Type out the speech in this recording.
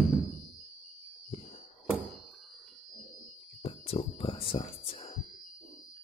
Kita coba saja.